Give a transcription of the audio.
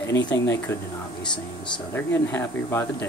Anything they could to not be seen. So they're getting happier by the day.